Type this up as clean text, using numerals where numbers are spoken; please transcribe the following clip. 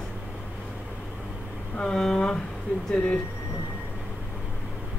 We did it.